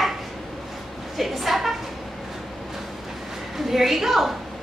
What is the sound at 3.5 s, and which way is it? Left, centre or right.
Speech, centre.